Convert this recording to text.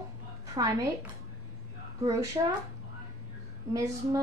Primate, Grusha, Misma.